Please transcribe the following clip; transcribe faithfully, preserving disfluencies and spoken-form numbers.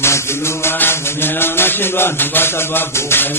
Majuluma mwenye anashindwa namba sababu.